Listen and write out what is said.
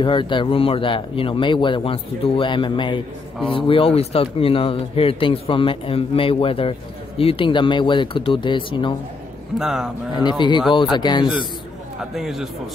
Heard the rumor that, you know, Mayweather wants to do MMA. We always talk, you know, hear things from Mayweather. Do you think that Mayweather could do this, you know? Nah, man. And if he goes against... I think it's just for